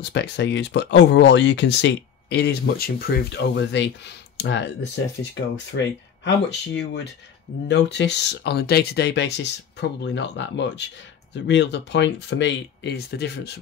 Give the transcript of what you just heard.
Specs they use, but overall you can see it is much improved over the Surface Go 3. How much you would notice on a day-to-day basis, probably not that much. The point for me is the difference.